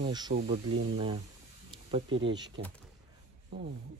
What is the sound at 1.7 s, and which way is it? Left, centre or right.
Snake, centre.